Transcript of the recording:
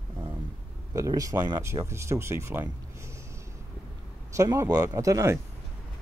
But there is flame actually, I can still see flame. So it might work, I don't know.